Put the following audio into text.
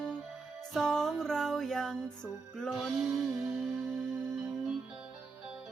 สองเรายังสุขล้น